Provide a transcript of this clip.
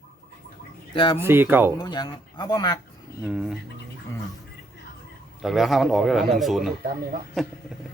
แต่หมู่ 49 หมู่หยังเอาบ่มัก อืม จากแล้วห้ามันออกแล้วเหรอ10 ตามนี้เนาะ